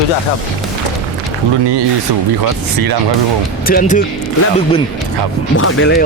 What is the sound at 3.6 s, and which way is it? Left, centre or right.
Speech, centre.